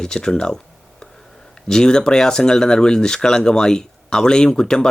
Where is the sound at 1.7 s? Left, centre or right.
Centre.